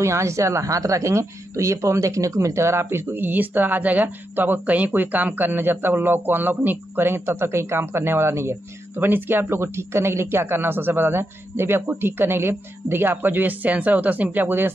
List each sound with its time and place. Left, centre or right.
0.0 s a woman's voice: right